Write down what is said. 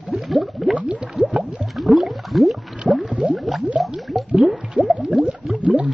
(no speech)